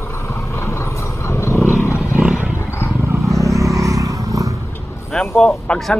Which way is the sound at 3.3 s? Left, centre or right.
Right.